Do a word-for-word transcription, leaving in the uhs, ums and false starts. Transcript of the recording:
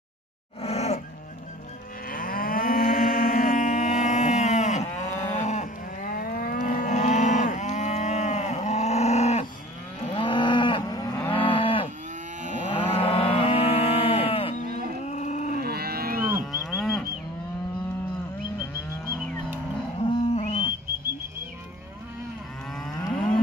(no speech)